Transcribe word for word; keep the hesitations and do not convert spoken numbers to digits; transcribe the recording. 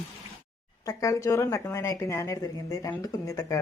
തക്കാളി ചോറ് ഉണ്ടാക്കുന്നതിനായിട്ട് ഞാൻ എടുത്തിരിക്കുന്നത് രണ്ട് കുഞ്ഞു തക്കാളി.